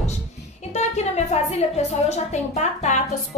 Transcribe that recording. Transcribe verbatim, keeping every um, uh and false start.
Então aqui na minha vasilha, pessoal, eu já tenho batatas.